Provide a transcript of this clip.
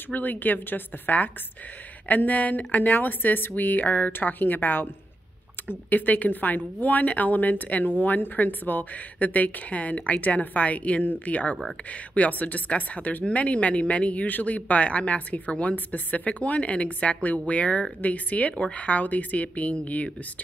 Really give just the facts. And then analysis, we are talking about if they can find one element and one principle that they can identify in the artwork. We also discuss how there's many, many, many usually, but I'm asking for one specific one and exactly where they see it or how they see it being used.